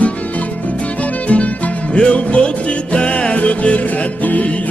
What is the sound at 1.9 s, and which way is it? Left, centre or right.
Music, left.